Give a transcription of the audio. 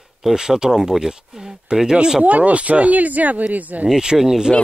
То есть шатром будет. Придется Его просто... Ничего нельзя вырезать. Ничего нельзя.